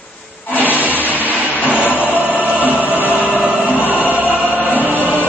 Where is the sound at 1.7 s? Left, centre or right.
Left.